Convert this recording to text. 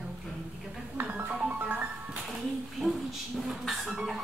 Autentica, per cui una vocalità che è il più vicino possibile a